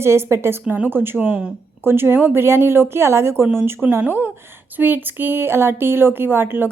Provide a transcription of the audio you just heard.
చేసి పెట్టేసుకున్నాను. కొంచెం కొంచెం ఏమో బిర్యానీలోకి, అలాగే కొన్ని ఉంచుకున్నాను స్వీట్స్కి, అలా టీలోకి వాటిలోకి.